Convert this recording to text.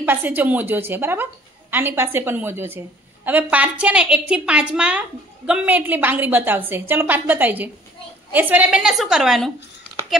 પાસે જો મોજો છે, બરાબર? આની પાસે પણ મોજો છે. હવે પાર્થ છે ને 1થી 5માં ગમે એટલી બાંગડી બતાવશે. ચલો પાર્થ, બતાવી છે. ઐશ્વર્યાબેનને શું કરવાનું કે?